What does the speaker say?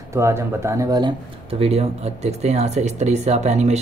तो आज हम बताने वाले हैं। तो वीडियो देखते हैं यहाँ से इस तरीके से आप एनिमेशन।